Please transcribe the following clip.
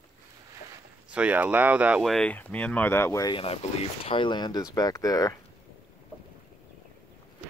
So yeah, Laos that way, Myanmar that way, and I believe Thailand is back there.